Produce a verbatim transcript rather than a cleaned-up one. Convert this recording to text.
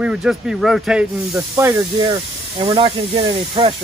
We would just be rotating the spider gear and we're not gonna get any pressure.